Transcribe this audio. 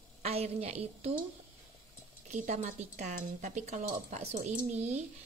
Airnya itu kita matikan. Tapi kalau bakso ini